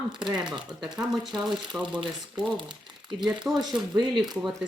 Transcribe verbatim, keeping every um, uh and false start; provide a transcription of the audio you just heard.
Треба отака мочалочка обов'язково. І для того, щоб вилікувати.